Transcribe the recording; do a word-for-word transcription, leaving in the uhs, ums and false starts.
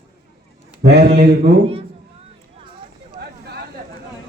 தயார் நிலையில் இருக்கும்.